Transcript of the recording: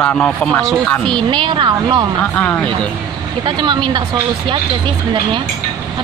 Ono pemasukan. Solusine ora ono. Ah, gitu. Kita cuma minta solusi aja sih sebenarnya.